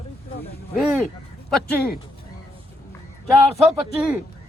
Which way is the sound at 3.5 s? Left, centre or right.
Centre.